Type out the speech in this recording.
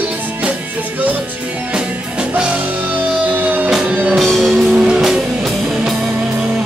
Nic nie przeszkodzi.